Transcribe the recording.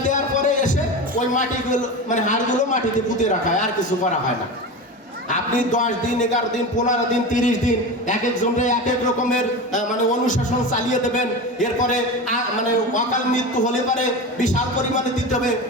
দেওয়ার পরে এসে ওই মাটিগুলো মানে হাড়গুলো মাটিতে পুঁতে রাখা হয়, আর কিছু করা হয় না। আপনি 10 দিন, 11 দিন, 15 দিন, 30 দিন এক একজনের এক এক রকমের মানে অনুশাসন চালিয়ে দেবেন। এরপরে মানে অকাল মৃত্যু হলে পারে বিশাল পরিমাণে দিতে হবে।